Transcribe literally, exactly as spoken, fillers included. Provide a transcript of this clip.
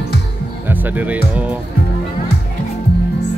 Nasa dire oh.